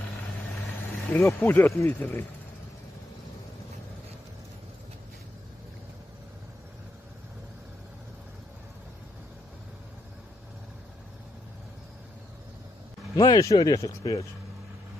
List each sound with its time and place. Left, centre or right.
1.1 s speech: left
13.1 s speech: left